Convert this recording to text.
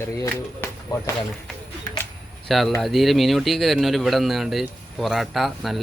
ചെറിയൊരു ഹോട്ടലാണ്. ഇൻഷാ അല്ലാ അതിൽ മിനിയൂട്ടിക്ക് വരുന്നവർ ഇവിടെ നിന്നുകൊണ്ട് പൊറാട്ട നല്ല.